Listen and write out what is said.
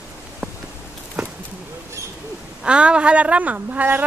Ah, baja la rama, baja la rama.